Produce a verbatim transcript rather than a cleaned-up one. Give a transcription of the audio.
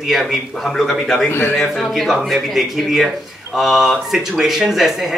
है। अभी हम लोग अभी डबिंग कर रहे हैं फिल्म की, तो हमने अभी देखी भी है। सिचुएशंस ऐसे हैं।